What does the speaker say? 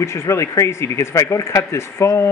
Which is really crazy because if I go to cut this foam